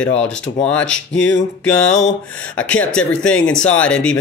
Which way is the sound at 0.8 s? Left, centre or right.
Left.